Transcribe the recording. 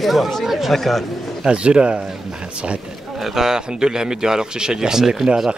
Akka. Azul a gma, ṣaḥit. Lḥemdullah mi d-yuɣal uqcic-agi. Lḥemdullah, ɛla